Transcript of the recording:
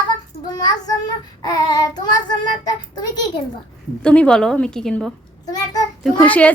তোমার জন্য একটা তুমি কি কিনবা? তুমি বলো আমি কি কিনবো? তুমি একটা তুমি খুশি?